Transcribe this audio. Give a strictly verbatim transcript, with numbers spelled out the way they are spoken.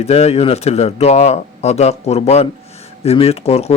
Yöneltirler. Dua, adak, kurban, ümit, korku.